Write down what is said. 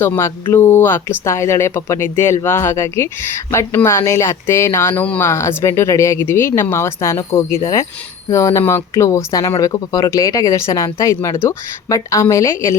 So ಮಗಳು ಆಕಳಿಸ್ತಾ ಇದ್ದಾಳೆ, ಪಾಪ ನಿದ್ದೆ ಅಲ್ವಾ, ಹಾಗಾಗಿ. ಬಟ್ ಮನೇಲಿ ಅತ್ತೆ, ನಾನು, ಹಸ್ಬೆಂಡು ರೆಡಿಯಾಗಿದ್ದೀವಿ. ನಮ್ಮ ಮಾವ ಸ್ನಾನಕ್ಕೆ ಹೋಗಿದ್ದಾರೆ. ಸೊ ನಮ್ಮ ಮಕ್ಕಳು ಸ್ನಾನ ಮಾಡಬೇಕು, ಪಾಪ ಅವ್ರಿಗೆ ಲೇಟಾಗಿ ಎದುರ್ಸೋಣ ಅಂತ ಇದು ಮಾಡೋದು. ಬಟ್ ಆಮೇಲೆ ಎಲ್ಲ.